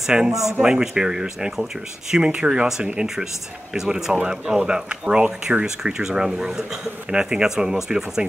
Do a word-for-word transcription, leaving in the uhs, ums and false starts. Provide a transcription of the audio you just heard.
Transcends language barriers and cultures. Human curiosity and interest is what it's all, all about. We're all curious creatures around the world, and I think that's one of the most beautiful things.